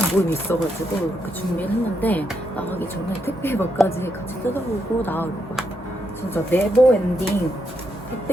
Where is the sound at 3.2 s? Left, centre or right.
Centre.